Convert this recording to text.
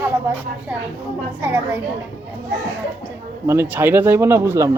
ভালোবাসবো, সে ছাইড়া যাইব না, এমন একটা মানুষ চাই। মানে ছাইরা যাইব না, বুঝলাম না।